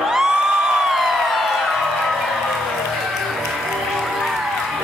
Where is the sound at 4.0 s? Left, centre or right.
Centre.